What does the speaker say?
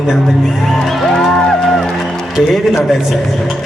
ഞാൻ തന്നെ. പേര് നടേശൻ.